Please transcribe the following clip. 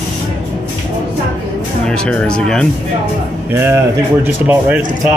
And there's Harrah's again. Yeah, I think we're just about right at the top.